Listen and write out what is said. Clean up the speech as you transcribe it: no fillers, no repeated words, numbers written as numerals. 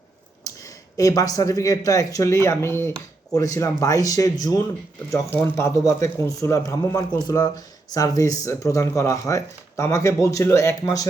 এই বার্থ সার্টিফিকেটটা অ্যাকচুয়ালি আমি করেছিলাম 22শে জুন, যখন পাদোভাতে কনসুলার, ভ্রাম্যমাণ কনসুলার সার্ভিস প্রদান করা হয়। তো আমাকে বলছিল এক মাসের।